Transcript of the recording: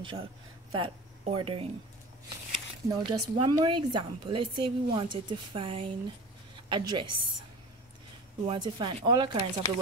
File ordering. Now just one more example. Let's say we wanted to find address. We want to find all occurrence of the